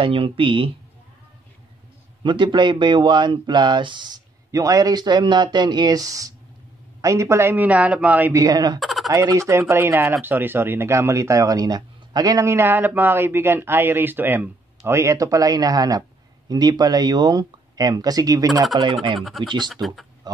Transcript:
Yung P multiply by 1 plus yung I raised to m natin is, ay, hindi pala m yung hinahanap, mga kaibigan, ano? I raised to m pala hinahanap. Sorry, sorry. Nagkamali tayo kanina. Again, ang hinahanap, mga kaibigan, I raised to m. Okay, ito pala hinahanap. Hindi pala yung m. Kasi given nga pala yung m, which is 2.